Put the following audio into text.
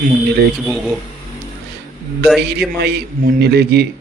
മുന്നിലേക്ക് പോകൂ, ധൈര്യമായി മുന്നിലേക്ക്.